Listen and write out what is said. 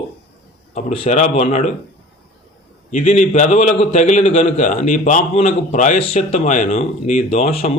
అప్పుడు సెరాపు అన్నాడు, ఇది నీ పెదవులకు తగిలిన గనుక నీ పాపమునకు ప్రాయశ్చిత్తమాయను, నీ దోషము.